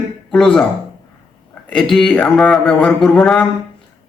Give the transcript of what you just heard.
Close up, এটি আমরা ব্যবহার করব না।